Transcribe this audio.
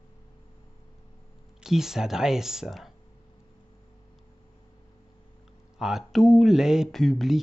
Qui s'adresse à tous les publics.